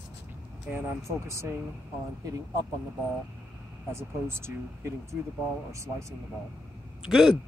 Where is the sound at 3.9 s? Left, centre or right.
Right.